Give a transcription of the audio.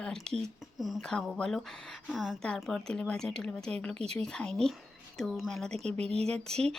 আর কি খাবো বলো? তারপর তেলে ভাজা টেলে ভাজা এগুলো কিছুই খাইনি। তো মেলা থেকে বেরিয়ে যাচ্ছি।